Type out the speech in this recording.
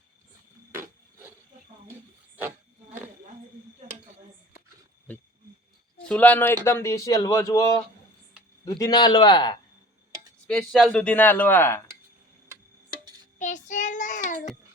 સુલાનો એકદમ દેશી હલવો જુઓ, દૂધીના હલવા, સ્પેશિયલ દૂધીના હલવા. સ્પેશિયલ.